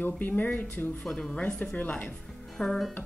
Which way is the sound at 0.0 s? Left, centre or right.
Left.